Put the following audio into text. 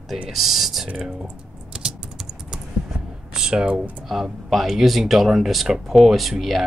this to, so by using dollar underscore post, we